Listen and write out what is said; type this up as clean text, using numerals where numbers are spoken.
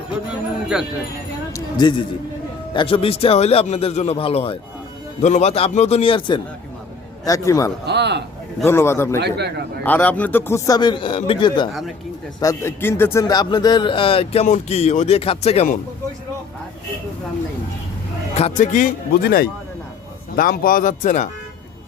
জি জি জি, 120 টাকা হইলে আপনাদের জন্য ভালো হয়। ধন্যবাদ। আপনিও তো নিয়ে আসছেন একই মাল। ধন্যবাদ আপনাকে। আর আপনি তো খুচরা বিক্রেতা, তা কিনতেছেন, আপনাদের কেমন কি ওদিকে খাচ্ছে, কেমন খাচ্ছে কি বুঝি নাই, দাম পাওয়া যাচ্ছে না।